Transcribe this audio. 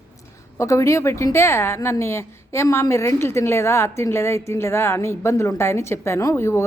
ఒక వీడియో పెట్టింటే నన్ను ఏమ్మా మీరు రెంట్లు తినలేదా, అది తినలేదా, ఇది తినలేదా అని ఇబ్బందులు ఉంటాయని చెప్పాను.